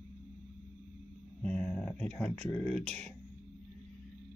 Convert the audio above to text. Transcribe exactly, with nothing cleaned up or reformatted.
Yeah, eight hundred.